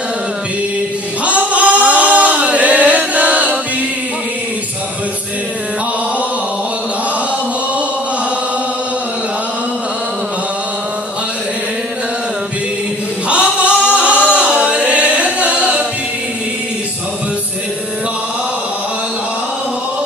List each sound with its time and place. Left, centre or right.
1.2 s singing: right
13.3 s chant: right
13.9 s singing: right
14.3 s music: right